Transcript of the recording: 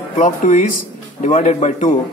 Clock 2 is divided by 2.